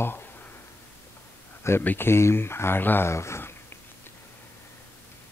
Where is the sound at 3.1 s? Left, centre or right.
Left.